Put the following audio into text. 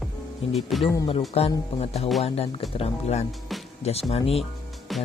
Individu memerlukan pengetahuan dan keterampilan jasmani dan